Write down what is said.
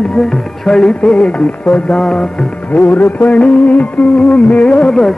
छळीते विपदा थोरपणी तू मिळव.